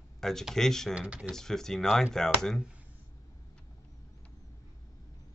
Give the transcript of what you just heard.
Education is 59,000.